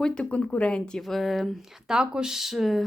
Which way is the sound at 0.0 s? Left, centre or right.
Centre.